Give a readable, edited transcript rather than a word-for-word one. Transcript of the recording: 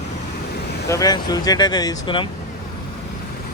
So friends, తులసి చెట్టు అయితే తీసుకున్నాం.